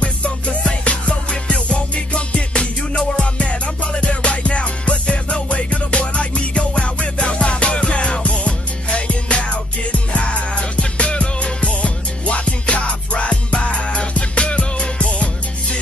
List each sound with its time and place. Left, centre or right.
0.0 s music: left